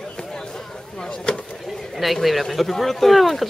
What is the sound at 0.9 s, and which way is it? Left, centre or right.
Chop, left.